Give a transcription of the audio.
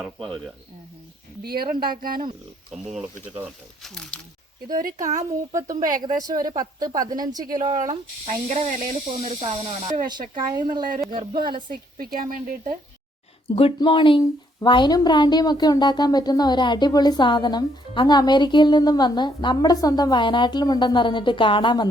കറുപ്പാ വരിക. ബിയർ ഉണ്ടാക്കാനും. ഇത് കമ്പ് മുളപ്പിച്ചിട്ടാണ് നട്ടത്. ഇതൊരു കാ മൂപ്പെത്തുമ്പോ ഏകദേശം ഒരു 10-15 കിലോളം ഭയങ്കര വിലയിൽ പോകുന്നൊരു സാധനമാണ്. വിഷക്കായ എന്നുള്ള ഒരു ഗർഭം അലസിപ്പിക്കാൻ വേണ്ടിയിട്ട്. Good morning. വൈനും ബ്രാൻഡിയും ഒക്കെ ഉണ്ടാക്കാൻ പറ്റുന്ന ഒരു അടിപൊളി സാധനം അങ്ങ് അമേരിക്കയിൽ നിന്നും വന്ന് നമ്മുടെ സ്വന്തം വയനാട്ടിലുമുണ്ടെന്നറിഞ്ഞിട്ട് കാണാൻ.